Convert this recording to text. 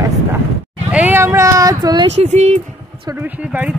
রাস্তা। এই আমরা চলে এসেছি ছোট পিসির বাড়িতে।